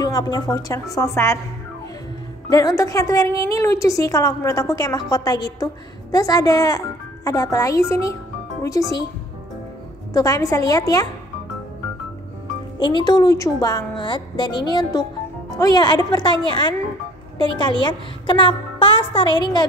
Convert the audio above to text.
Nggak punya voucher, so sad. Dan untuk headwearnya ini lucu sih kalau menurut aku, kayak mahkota gitu. Terus ada apa lagi sih nih? Lucu sih. Tuh kalian bisa lihat ya. Ini tuh lucu banget. Dan ini untuk, oh ya, ada pertanyaan dari kalian, kenapa Star Eri nggak